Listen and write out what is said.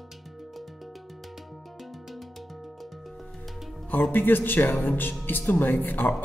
Our biggest challenge is to make our